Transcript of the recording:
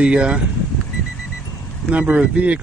The number of vehicles.